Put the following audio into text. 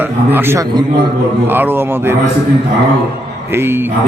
আশা করব আরও আমাদের এই।